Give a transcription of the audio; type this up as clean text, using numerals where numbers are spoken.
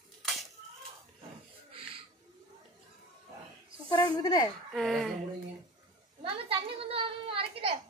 சூப்பரா இருந்ததுல. மாமா தண்ணி கொண்டு வாமா, மறைக்குது.